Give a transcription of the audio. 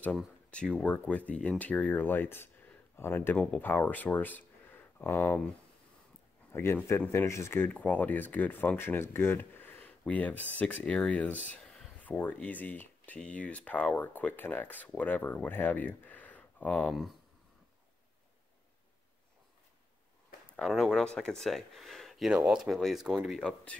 To work with the interior lights on a dimmable power source. Again, fit and finish is good, quality is good, function is good. We have 6 areas for easy to use power, quick connects, whatever, what have you. I don't know what else I could say. You know, ultimately it's going to be up to